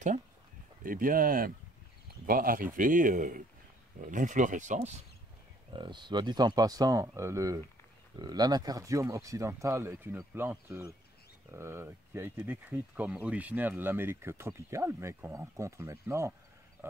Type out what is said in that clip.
Eh bien, va arriver l'inflorescence. Soit dit en passant, l'anacardium occidental est une plante qui a été décrite comme originaire de l'Amérique tropicale, mais qu'on rencontre maintenant.